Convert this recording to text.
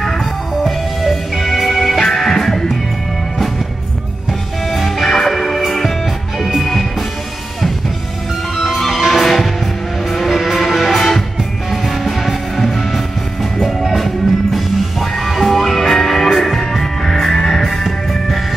(no speech)